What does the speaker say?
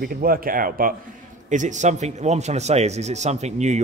We could work it out, but is it something, what I'm trying to say is it something new?